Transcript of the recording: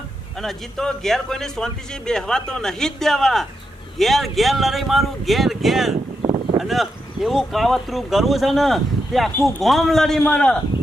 અને હજી તો ઘેર કોઈને શાંતિથી બેહવા તો નહીં જ દેવા. ઘેર ઘેર લડાઈ મારું, ઘેર ઘેર. અને એવું કાવતરું કરવું છે ને તે આખું ગોમ લડી મારે.